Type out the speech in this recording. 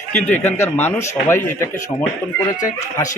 কিন্তু এখানকার মানুষ সবাই এটাকে সমর্থন করেছে, হাসি।